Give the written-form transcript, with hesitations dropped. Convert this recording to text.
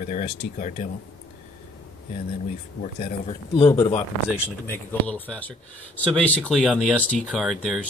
Their SDcard demo. And then we've worked that over. A little bit of optimization to make it go a little faster. So basically on the SD card, there's